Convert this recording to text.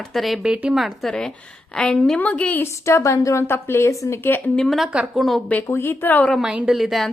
ಮಾಡ್ತಾರೆ, ಭೇಟಿ ಮಾಡ್ತಾರೆ. ಆ್ಯಂಡ್ ನಿಮಗೆ ಇಷ್ಟ ಬಂದಿರುವಂಥ ಪ್ಲೇಸ್ಗೆ ನಿಮ್ಮನ್ನ ಕರ್ಕೊಂಡು ಹೋಗ್ಬೇಕು, ಈ ಥರ ಅವರ ಮೈಂಡಲ್ಲಿದೆ.